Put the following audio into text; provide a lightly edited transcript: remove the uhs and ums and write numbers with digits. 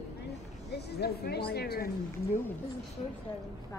This is the Red, white, first ever. and blue. This is the first ever.